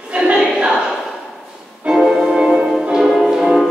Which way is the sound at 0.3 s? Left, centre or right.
Centre.